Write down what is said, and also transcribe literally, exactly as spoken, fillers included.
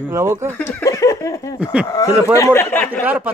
En la boca. Se le puede masticar.